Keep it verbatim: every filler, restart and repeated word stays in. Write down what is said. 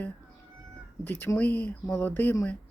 Дітьми, молодими.